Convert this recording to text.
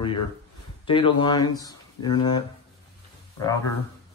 Your data lines, internet, router.